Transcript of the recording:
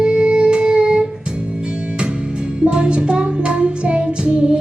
Bądź pachnącej.